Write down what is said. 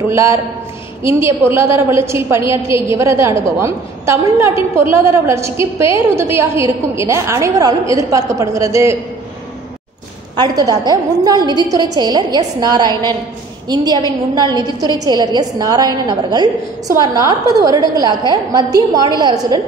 பெற்றுள்ளார். இந்திய பொருளாதார வளர்ச்சியில் பணியாற்றிய இவரது அனுபவம் தமிழ்நாட்டின் பொருளாதார வளர்ச்சிக்கு பேருதவியாக இருக்கும் என அனைவராலும் எதிர்பார்க்கப்படுகிறது. அடுத்ததாக முன்னாள் நிதித்துறை செயலர் எஸ். நாராயணன். இந்தியாவின் முன்னாள் நிதித்துறை செயலர் எஸ். நாராயணன் அவர்கள் சுமார் 40 வருடங்களாக மத்திய மாநில அரசுடன்